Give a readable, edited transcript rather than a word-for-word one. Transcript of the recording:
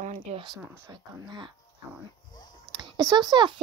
I want to do a smart strike on that one. It's also a